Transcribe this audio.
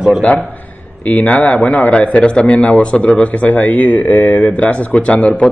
Aportar. Y nada, bueno, agradeceros también a vosotros los que estáis ahí detrás escuchando el podcast.